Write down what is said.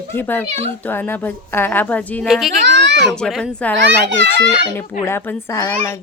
નથી ભાવતી, તો આ ભાજીના ભજીયા પણ સારા લાગે છે અને પૂડા પણ સારા લાગે.